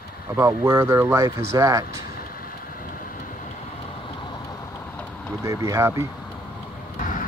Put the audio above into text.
about where their life is at, would they be happy?